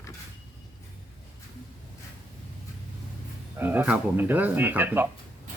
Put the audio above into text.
นี่เด้อครับผมนี่เด้อนะครับ 472